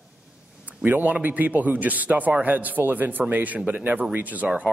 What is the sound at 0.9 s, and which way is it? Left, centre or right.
A man's voice, right.